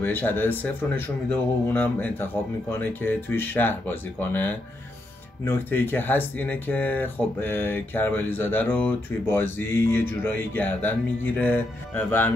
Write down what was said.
بهش عدد 0 رو نشون می‌ده و اونم انتخاب می‌کنه که توی شهر بازی کنه. نکته ای که هست اینه که خب کربلایی زاده رو توی بازی یه جورایی گردن می‌گیره و.